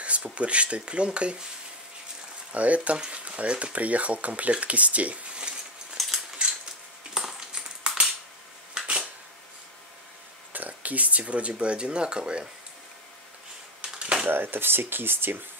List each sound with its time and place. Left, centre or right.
0.0 s speech: right
2.5 s speech: right
6.0 s cutlery: centre
6.4 s a sound: right
10.5 s speech: right
14.3 s speech: right